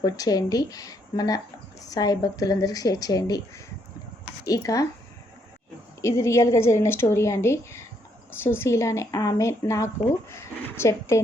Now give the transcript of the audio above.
చేయండి. మన సాయి భక్తులందరికీ షేర్ చేయండి. ఇక ఇది రియల్గా జరిగిన స్టోరీ అండి. సుశీల అనే ఆమె నాకు చెప్తే.